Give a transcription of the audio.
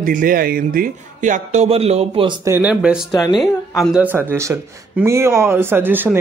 Delay అయింది. ఈ October లోపు వస్తేనే బెస్ట్ అని అందరు సజెషన్. మీ సజెషన్.